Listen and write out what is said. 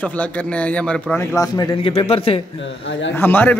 Of luck करने हैं। ये हमारे पुराने क्लासमेट, इनके पेपर थे, हमारे।